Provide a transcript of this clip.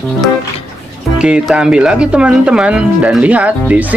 Kita ambil lagi teman-teman dan lihat di sini.